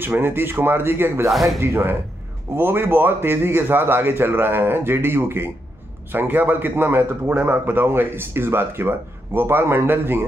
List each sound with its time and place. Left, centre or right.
0.0 s speech: right
1.3 s speech: centre
2.5 s speech: right